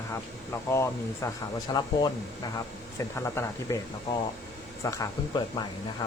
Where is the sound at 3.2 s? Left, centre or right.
Centre.